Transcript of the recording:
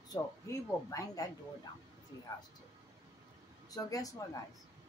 So he will bang that door down if he has to. So guess what, guys?